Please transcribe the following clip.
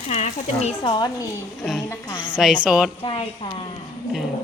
ค่ะเขาจะมีซอสมีตรงนี้นะคะ ใส่ซอส ใช่ค่ะ เออ